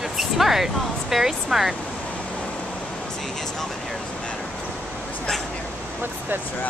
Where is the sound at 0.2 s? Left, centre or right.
Centre.